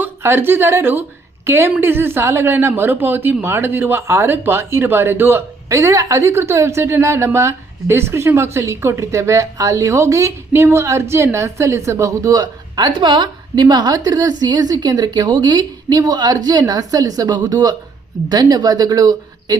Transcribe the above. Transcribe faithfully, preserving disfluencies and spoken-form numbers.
ಅರ್ಜಿದಾರರು ಕೆಎಂಡಿಸಿ ಸಾಲಗಳನ್ನು ಮರುಪಾವತಿ ಮಾಡದಿರುವ ಆರೋಪ ಇರಬಾರದು. ಇದರ ಅಧಿಕೃತ ವೆಬ್ಸೈಟ್ ಅನ್ನ ನಮ್ಮ ಡಿಸ್ಕ್ರಿಪ್ಷನ್ ಬಾಕ್ಸ್ ಅಲ್ಲಿ ಕೊಟ್ಟಿರ್ತೇವೆ. ಅಲ್ಲಿ ಹೋಗಿ ನೀವು ಅರ್ಜಿಯನ್ನ ಸಲ್ಲಿಸಬಹುದು ಅಥವಾ ನಿಮ್ಮ ಹತ್ತಿರದ C S C ಕೇಂದ್ರಕ್ಕೆ ಹೋಗಿ ನೀವು ಅರ್ಜಿಯನ್ನ ಸಲ್ಲಿಸಬಹುದು. ಧನ್ಯವಾದಗಳು.